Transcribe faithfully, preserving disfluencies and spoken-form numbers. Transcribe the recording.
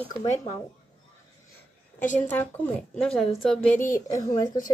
E comer mal. A gente tá a comer. Na verdade, eu estou a beber e arrumar com.